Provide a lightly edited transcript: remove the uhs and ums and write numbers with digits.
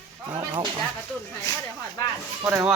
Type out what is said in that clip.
เอา เอา ยากระตุ้นให้พอได้ฮอดบ้าน พอได้ฮอด